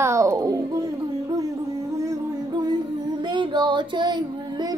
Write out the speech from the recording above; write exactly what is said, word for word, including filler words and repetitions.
Đùng đùng đùng đùng đùng đùng đùng đùng, human.